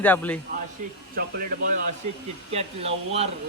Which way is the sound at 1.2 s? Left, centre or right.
Right.